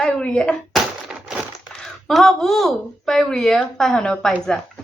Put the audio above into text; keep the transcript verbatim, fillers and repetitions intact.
five riyal မဟုတ်ဘူး။ five riyal five hundred paisa.